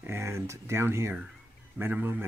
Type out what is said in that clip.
And down here, minimum.